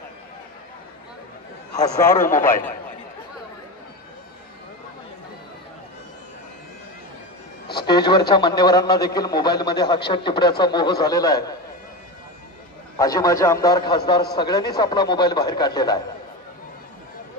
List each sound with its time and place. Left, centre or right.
2.1 s a man's voice: left
7.6 s a man's voice: centre
12.9 s a man's voice: centre